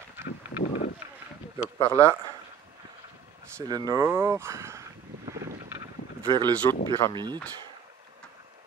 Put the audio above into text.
Donc par là, c'est le nord, vers les autres pyramides.